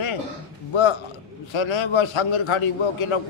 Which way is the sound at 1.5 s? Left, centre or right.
Left.